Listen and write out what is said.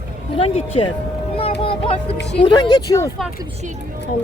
Buradan geçeceğiz. Bunlar bana farklı bir şey diyor. Buradan geçiyoruz. Farklı bir şey diyor.